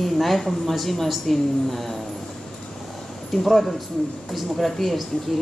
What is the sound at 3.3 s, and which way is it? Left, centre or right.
Speech, centre.